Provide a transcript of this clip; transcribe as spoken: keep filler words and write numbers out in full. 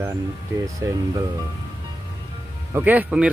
Desember. Oke, pemirsa.